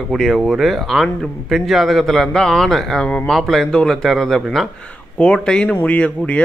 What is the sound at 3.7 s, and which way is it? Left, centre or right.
Speech, centre.